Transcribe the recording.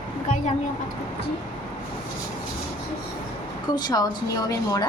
Guys, আমিও কাজ করছি। খুব সহজ নিয়মের মরা।